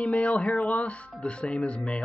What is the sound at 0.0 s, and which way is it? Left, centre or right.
Speech, centre.